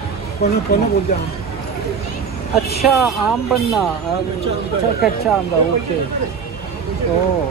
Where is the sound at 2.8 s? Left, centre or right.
Centre.